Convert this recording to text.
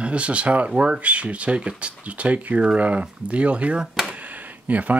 This is how it works. You take your deal here. You find